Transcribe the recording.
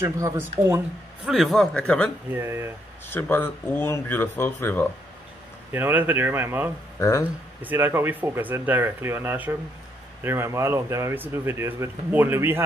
Shrimp have its own flavor, eh, Kevin? Yeah. Shrimp has its own beautiful flavor. You know what this video remind me of? Yeah? You see, like how we focus it directly on our shrimp? You remember a long time I used to do videos with only we.